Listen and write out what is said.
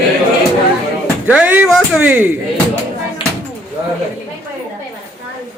Jai Vasavi.